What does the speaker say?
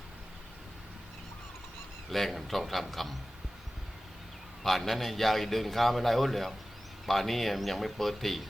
แลงกันสองสามคำ ป่านนั้นเนี่ยยากอีเดินข้ามไม่ได้หนแล้ว ป่านนี้มันยังไม่เปิดที